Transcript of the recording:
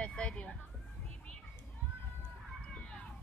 Yes, I do.